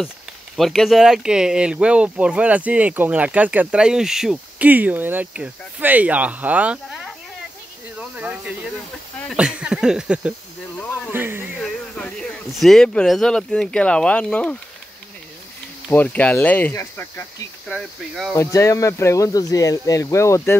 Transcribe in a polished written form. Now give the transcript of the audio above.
¿Por qué será que el huevo por fuera así con la cáscara trae un chuquillo? Mira qué feo, ajá. ¿Y dónde crees que vienen? Del ojo del tigre, ellos salieron. Sí, pero eso lo tienen que lavar, ¿no? Porque a ley. Y hasta aquí trae pegado. O sea, yo me pregunto si el huevo tiene.